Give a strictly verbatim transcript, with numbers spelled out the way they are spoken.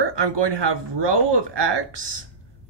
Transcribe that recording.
I'm going to have rho of x.